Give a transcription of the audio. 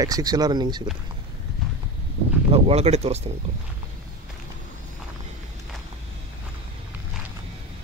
X6 ಎಲ್ಲ running ಸಿಗುತ್ತೆ. ಒಳಗಡೆ ತೋರಿಸ್ತೇನೆ.